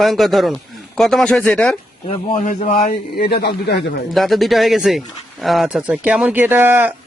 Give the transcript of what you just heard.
ভয়ঙ্কর ধরন। কত মাস হয়েছে এটার? এটা বয়স হয়েছে ভাই, এটা দাঁত দুটা হয়েছে ভাই। দাঁতে দুইটা হয়ে গেছে। আচ্ছা আচ্ছা, কেমন কি এটা?